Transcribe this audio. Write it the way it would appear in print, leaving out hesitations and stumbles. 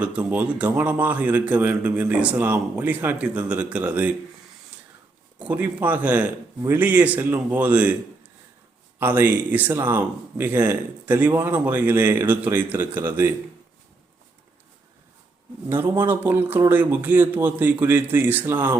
போது கவனமாக இருக்க வேண்டும் என்று இஸ்லாம் வழிகாட்டி தந்திருக்கிறது. குறிப்பாக வெளியே செல்லும் போது அதை இஸ்லாம் மிக தெளிவான முறையிலே எடுத்துரைத்திருக்கிறது. நறுமணப் பொருட்களுடைய முக்கியத்துவத்தை குறித்து இஸ்லாம்.